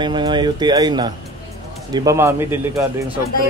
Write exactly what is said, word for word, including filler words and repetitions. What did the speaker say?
May mga U T I na. Di ba, mami, delikado yung soft drink?